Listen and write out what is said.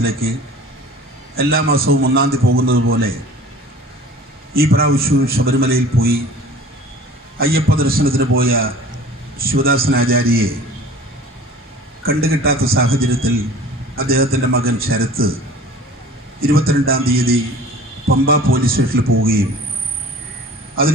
ലേക്ക് എല്ലാ മാസവും 1-ാം തീയതി പോകുന്നത് പോലെ ഈ പ്രാവശ്യവും ശബരിമലയിൽ പോയി അയ്യപ്പ ദർശനത്തിന് പോയ ശിവദാസനാചാര്യയെ കണ്ടുകിട്ടാത്ത സാഹചര്യത്തിൽ അദ്ദേഹത്തിന്റെ മകൻ ശരത്ത് 22-ാം തീയതി പമ്പ പോലീസ് സ്റ്റേഷനിൽ പോവുകയും അതിന്.